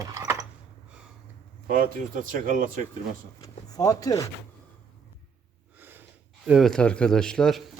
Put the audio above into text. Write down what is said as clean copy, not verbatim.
Fatih Usta çek, Allah çektirmesin. Fatih. Evet arkadaşlar.